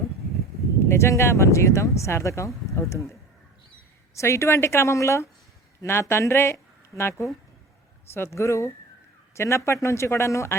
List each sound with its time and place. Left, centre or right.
0.8 s speech: left